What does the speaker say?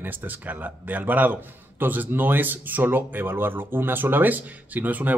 En esta escala de Alvarado. Entonces, no es solo evaluarlo una sola vez, sino es una